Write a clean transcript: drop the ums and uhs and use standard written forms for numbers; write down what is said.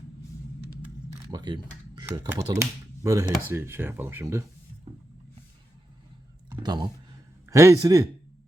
Bakayım. Şöyle kapatalım. Böyle Hey Siri şey yapalım şimdi. Tamam. Hey Siri.